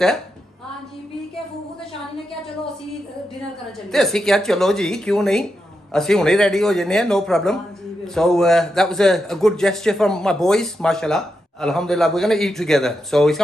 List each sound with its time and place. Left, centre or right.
3.9 s a man's voice: centre